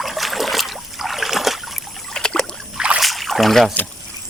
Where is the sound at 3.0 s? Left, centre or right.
Centre.